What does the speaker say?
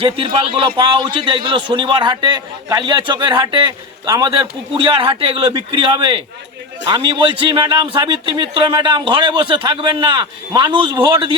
যে তিরপালগুলো পাওয়া উচিত এগুলো শনিবার হাটে, কালিয়াচকের হাটে, আমাদের পুকুরিয়ার হাটে এগুলো বিক্রি হবে। আমি বলছি ম্যাডাম, সাবিত্রী মিত্র ম্যাডাম, ঘরে বসে থাকবেন না, মানুষ ভোট দিয়ে।